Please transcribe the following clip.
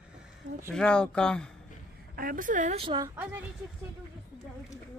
Жалко. А я бы сюда зашла. А смотрите, все люди сюда идут.